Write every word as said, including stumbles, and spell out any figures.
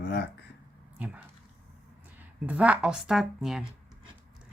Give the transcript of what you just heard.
Brak. Nie ma. Dwa ostatnie.